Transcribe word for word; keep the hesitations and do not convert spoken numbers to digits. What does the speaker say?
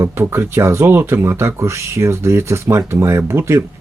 Покриття золотом, а також ще, здається, смальта має бути.